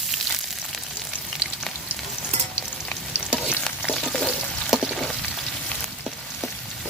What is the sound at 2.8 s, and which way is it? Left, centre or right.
Stir, centre.